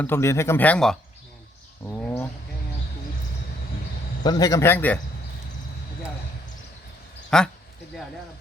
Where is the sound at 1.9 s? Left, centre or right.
Centre.